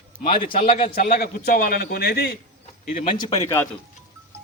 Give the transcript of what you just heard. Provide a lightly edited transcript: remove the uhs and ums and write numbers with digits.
మాది చల్లగా చల్లగా కూర్చోవాలనుకునేది ఇది మంచి పని కాదు.